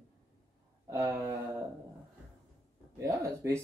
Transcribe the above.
Yeah, it's basically.